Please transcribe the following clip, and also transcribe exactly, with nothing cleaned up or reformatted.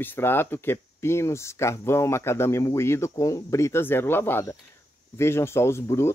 Extrato que é pinus, carvão, macadâmia moído com brita zero lavada. Vejam só os brutos.